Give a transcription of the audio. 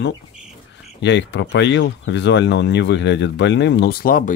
Ну, я их пропоил. Визуально он не выглядит больным, но слабый.